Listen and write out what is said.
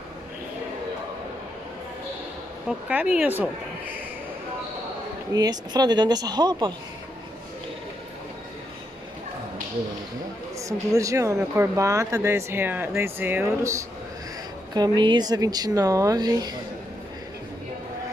Pouco carinho as roupas. E esse... Fran, de onde é essa roupa? São tudo de homem. Corbata, 10 reais, 10 euros. Camisa, 29.